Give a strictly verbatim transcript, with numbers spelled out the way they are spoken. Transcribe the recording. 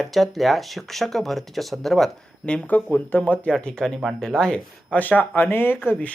राज्यातल्या शिक्षक भरतीच्या संदर्भात नेमकं कोणतं मत या ठिकाणी मांडलेलं आहे, अशा अनेक विषय.